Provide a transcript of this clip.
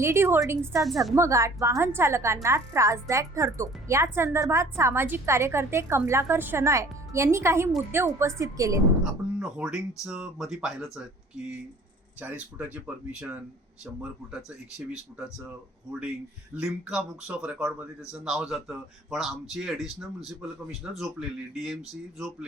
LED होर्डिंग्सचा झगमगाट वाहन चालकांना त्रासदायक ठरतो. याच संदर्भात सामाजिक कार्यकर्ते कमलाकर शनॉय यांनी काही मुद्दे उपस्थित केले. आपण होर्डिंगचं मध्ये पाहिलंच आहे की 40 फुटाची परमिशन, 100 फुटाचं, 120 फुटाचं hoarding Limca books of रेकॉर्डमध्ये त्याचं नाव जातं, पण आमची additional municipal commissioner झोपलेली, DMC झोपलेली.